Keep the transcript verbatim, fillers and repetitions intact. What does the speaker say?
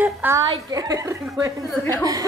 Ay, qué vergüenza.